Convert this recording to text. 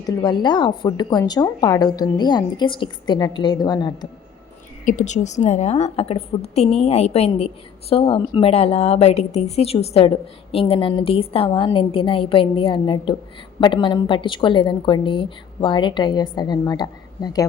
వల్ల ఆ ఫుడ్ కొంచెం పాడవుతుంది, అందుకే స్టిక్స్ తినట్లేదు అని అర్థం. ఇప్పుడు చూస్తున్నారా, అక్కడ ఫుడ్ తిని అయిపోయింది. సో మెడ అలా బయటికి తీసి చూస్తాడు, ఇంకా నన్ను తీస్తావా, నేను తిన అయిపోయింది అన్నట్టు. బట్ మనం పట్టించుకోలేదనుకోండి, వాడే ట్రై చేస్తాడనమాట. నాకు.